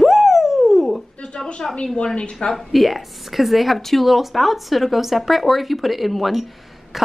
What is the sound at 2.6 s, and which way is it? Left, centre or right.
Speech, centre.